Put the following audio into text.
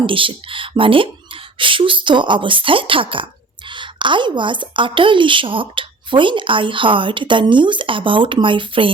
Condition মানে সুস্থ অবস্থায় থাকা। I was utterly shocked when I heard the news about my friend.